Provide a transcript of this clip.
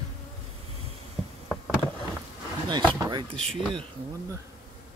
They sprayed this year, I wonder.